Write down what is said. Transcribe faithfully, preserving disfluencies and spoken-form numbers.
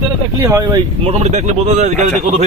দেখলেই হয় ভাই, মোটামুটি দেখলে বোঝা যায় গাড়িটা কত।